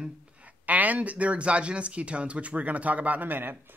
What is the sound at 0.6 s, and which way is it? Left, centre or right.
Speech, right.